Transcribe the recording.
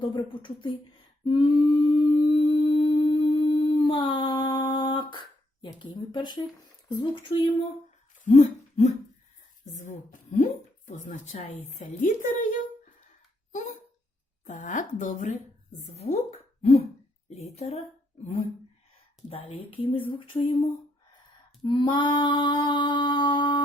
Добре почути. Мак. Який ми перший звук чуємо? М. М. Звук М позначається літерою М. Так, добре. Звук М. Літера М. Далі який ми звук чуємо? Ма.